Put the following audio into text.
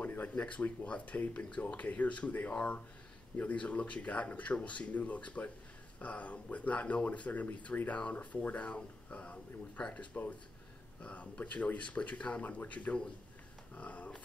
Like next week we'll have tape and go, okay, here's who they are. You know, these are the looks you got, and I'm sure we'll see new looks, but with not knowing if they're going to be 3 down or 4 down, and we practice both. But, you know, you split your time on what you're doing.